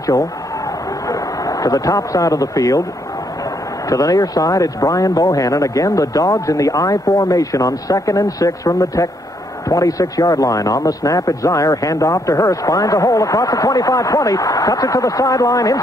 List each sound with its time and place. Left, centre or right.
0.0 s speech: left
3.9 s a man's voice: left